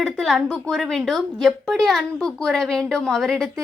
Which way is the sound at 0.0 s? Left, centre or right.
Centre.